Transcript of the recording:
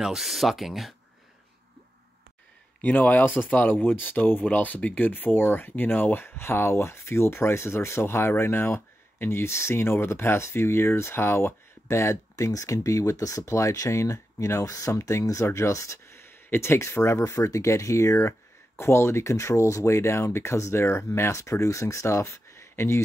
Sucking. I also thought a wood stove would also be good for how fuel prices are so high right now. And you've seen over the past few years how bad things can be with the supply chain. Some things are just, it takes forever for it to get here. Quality control's way down because they're mass producing stuff. And you